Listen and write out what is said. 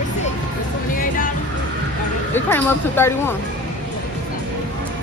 It came up to 31.